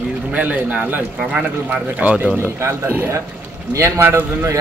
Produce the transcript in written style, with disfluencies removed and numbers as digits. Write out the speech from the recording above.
ಇದ್ರ ಮೇಲೆ ಎಲ್ಲ ಪ್ರಮಾಣಗಳು ಮಾಡ್ಬೇಕು. ಈ ಕಾಲದಲ್ಲಿ ಏನ್ ಮಾಡೋದನ್ನು.